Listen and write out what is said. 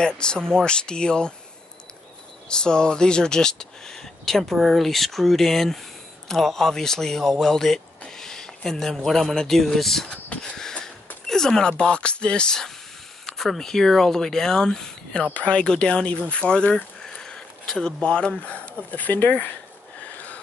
Some more steel. So these are just temporarily screwed in. Obviously I'll weld it, and then what I'm going to do is I'm going to box this from here all the way down, and I'll probably go down even farther to the bottom of the fender.